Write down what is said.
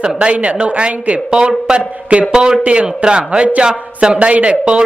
សម្ដីអ្នកនោះឯងគេពោលពិត គេពោលទៀងត្រង់ ហើយចោះសម្ដីដែលពោល។